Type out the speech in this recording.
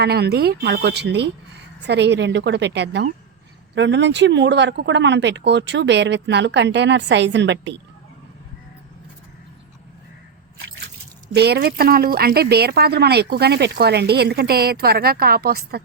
ఉంది, మొలకొచ్చింది. సరే, ఈ రెండు కూడా పెట్టేద్దాం. 2 నుంచి 3 వరకు కూడా మనం పెట్టుకోవచ్చు బీర విత్తనాలు, కంటైనర్ సైజుని బట్టి. బీర విత్తనాలు అంటే బీరపాదులు మనం ఎక్కువగానే పెట్టుకోవాలండి, ఎందుకంటే త్వరగా కాపు.